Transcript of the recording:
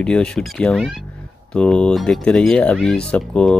Video shoot किया हूँ, तो देखते रहिए। अभी सबको।